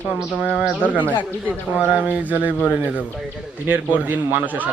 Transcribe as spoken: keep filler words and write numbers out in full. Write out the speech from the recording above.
তোমার মতো মেয়ে আমার দরকার নাই, তোমার আমি জেলেই ভরে নিয়ে যাবো। দিনের পর দিন মানুষের সাথে।